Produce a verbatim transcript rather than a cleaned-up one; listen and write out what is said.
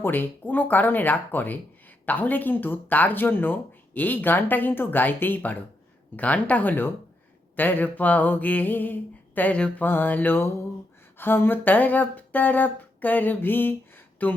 পরে কোনো কারণে রাগ করে, তাহলে কিন্তু তার জন্য এই গানটা কিন্তু গাইতেই পারো। গানটা হলো, তর পাওগে তর পালো, হাম তরপ তরপ কর ভি। তুম।